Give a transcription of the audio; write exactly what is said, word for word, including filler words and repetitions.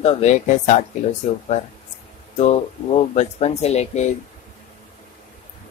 का वेट है साठ किलो से ऊपर, तो वो बचपन से लेके।